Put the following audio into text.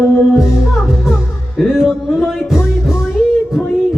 ลงลอยถอยถอยถอย